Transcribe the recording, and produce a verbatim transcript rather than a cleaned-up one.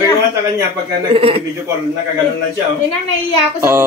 Yung sa kanya, pagka nag-video call, nakaganon lang siya. Oh. Yan ang naiiya ako sa Oh.